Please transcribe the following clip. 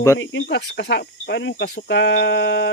Yung ano, kasuka.